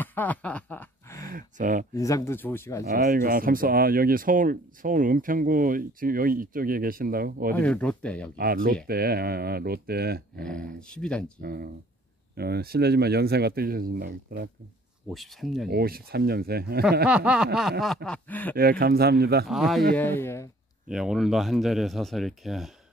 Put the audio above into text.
자, 인상도 좋으시고 아주 아이고, 좋습니다. 여기 서울 은평구 지금 여기 이쪽에 계신다고? 어디? 아니, 롯데 여기. 아, 뒤에. 롯데. 아, 롯데. 예, 12단지. 실례지만 연세가 어떻게 되신다고 했더라고요. 53년. 53년생. 예, 감사합니다. 아, 예, 예. 예, 오늘도 한 자리에 서서 이렇게.